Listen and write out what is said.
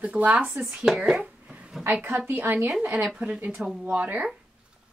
The glass is here. I cut the onion and I put it into water.